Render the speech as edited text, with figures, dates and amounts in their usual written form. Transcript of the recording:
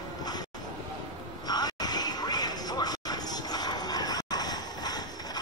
I need reinforcements.